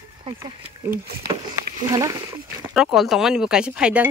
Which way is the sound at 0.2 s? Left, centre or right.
Centre.